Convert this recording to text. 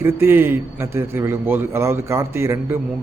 கிருத்திகை நட்சத்திரத்தில் விழும்போது, அதாவது கார்த்திகை 2, 3,